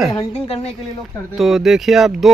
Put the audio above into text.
Hunting करने के लिए लोग चढ़ते। तो देखिए आप दो।